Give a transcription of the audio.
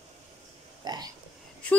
Şu.